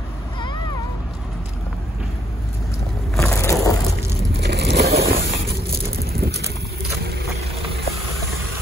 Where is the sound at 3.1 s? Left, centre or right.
Centre.